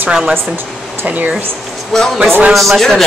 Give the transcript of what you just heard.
Around less than 10 years. Well, no, it's less than.